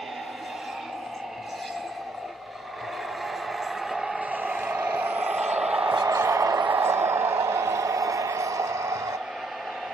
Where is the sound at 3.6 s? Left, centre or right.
Centre.